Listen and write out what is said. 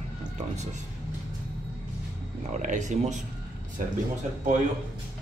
Entonces, ahora hicimos, servimos el pollo.